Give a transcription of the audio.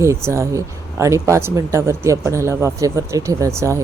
घ्यायचं आहे आणि 5 मिनटावरती आपण ह्याला वाफेवरती ठेवायचं आहे.